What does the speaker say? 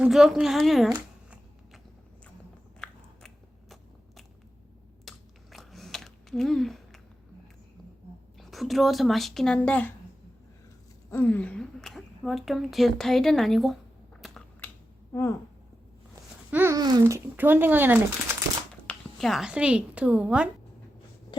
부드럽긴 하네요. 부드러워서 맛있긴 한데, 뭐 좀 제 스타일은 아니고, 좋은 생각이 나네. 자, 3, 2, 1.